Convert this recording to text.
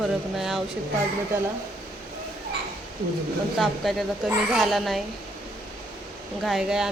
फरक नाही. औषध पाजलं त्याला, पण ताप काय त्याचा कमी झाला नाही. घाय घाय.